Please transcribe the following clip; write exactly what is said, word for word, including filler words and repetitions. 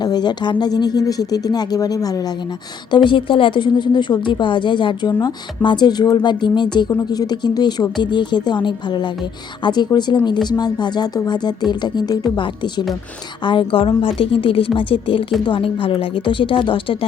হয়ে যায়। ঠান্ডা জিনিস কিন্তু শীতের দিনে একেবারেই ভালো লাগে না। তবে শীতকালে এত সুন্দর সুন্দর সবজি পাওয়া যায়, যার জন্য মাছের ঝোল বা ডিমের যে কোনো কিছুতে কিন্তু এই সবজি দিয়ে খেতে অনেক ভালো লাগে। আজকে করেছিলাম ইলিশ মাছ ভাজা, তো ভাজার তেলটা কিন্তু একটু বাড়তি ছিল, আর গরম ভাতে কিন্তু ইলিশ মাছের তেল কিন্তু অনেক ভালো লাগে। তো সেটা দশটা।